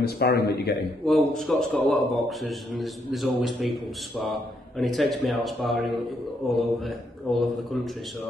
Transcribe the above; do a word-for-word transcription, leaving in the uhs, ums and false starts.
The sparring that you're getting? Well, Scott's got a lot of boxers, and there's, there's always people to spar, and he takes me out sparring all over all over the country. So.